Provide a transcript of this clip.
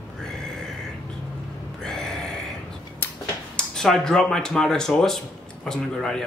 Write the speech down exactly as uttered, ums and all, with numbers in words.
So I dropped my tomato sauce. Wasn't a good idea.